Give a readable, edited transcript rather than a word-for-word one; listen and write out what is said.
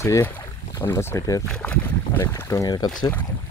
অন্য সাইডের আরেকটা টঙের কাছে।